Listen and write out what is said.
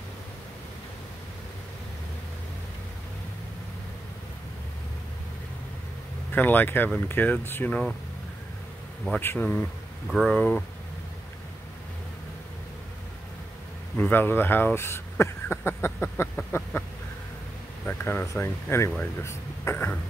Kind of like having kids, you know, watching them grow, move out of the house, that kind of thing. Anyway, just.